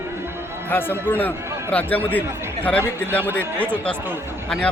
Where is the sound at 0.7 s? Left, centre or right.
Left.